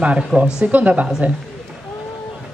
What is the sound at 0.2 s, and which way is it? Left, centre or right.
Speech, centre.